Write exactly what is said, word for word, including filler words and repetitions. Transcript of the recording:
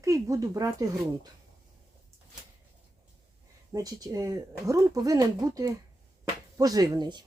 Який буду брати ґрунт? Значить, ґрунт повинен бути поживний.